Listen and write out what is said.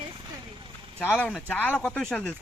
చాలా ఉన్నాయి, చాలా కొత్త విషయాలు తెలుసు.